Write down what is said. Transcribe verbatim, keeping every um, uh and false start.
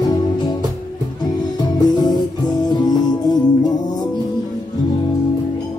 With Daddy and Mommy.